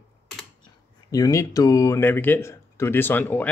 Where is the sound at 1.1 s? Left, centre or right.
Centre.